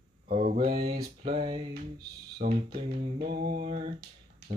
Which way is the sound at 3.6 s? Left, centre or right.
Right.